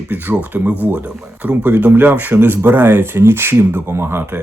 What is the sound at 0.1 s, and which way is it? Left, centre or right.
Speech, right.